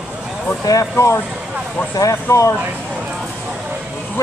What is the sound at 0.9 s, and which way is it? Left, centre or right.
Speech, left.